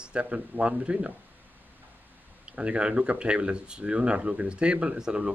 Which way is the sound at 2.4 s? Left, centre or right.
Right.